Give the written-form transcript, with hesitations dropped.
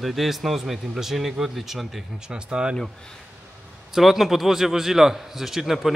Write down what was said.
Desno, vzmetni blažilnik v odličnem tehničnem stanju. Celotno podvozje vozila, zaščitne